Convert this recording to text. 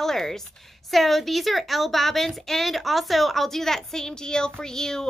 So these are L bobbins, and also I'll do that same deal for you.